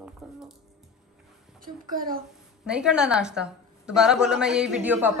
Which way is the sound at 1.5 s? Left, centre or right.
Right.